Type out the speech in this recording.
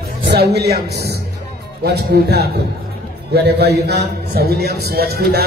Sir Williams Nwachukwu, wherever you are, Sir Williams Nwachukwu.